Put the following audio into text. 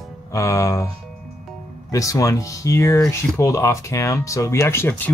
This one here, she pulled off cam. So we actually have two